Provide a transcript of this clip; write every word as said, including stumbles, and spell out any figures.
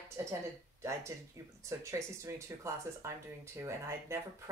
Attended, I did, so Tracy's doing two classes, I'm doing two, and I'd never